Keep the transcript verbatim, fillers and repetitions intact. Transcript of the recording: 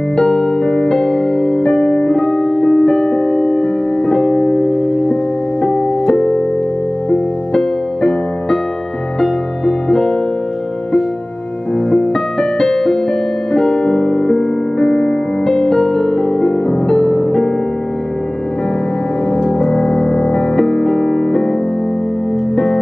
(no speech)